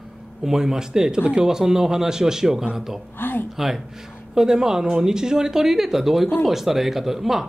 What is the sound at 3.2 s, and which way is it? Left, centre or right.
Speech, left.